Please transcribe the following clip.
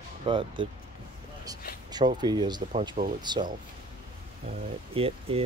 But the trophy is the Punchbowl itself. It